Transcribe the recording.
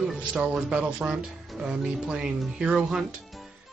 Of Star Wars Battlefront, me playing Hero Hunt.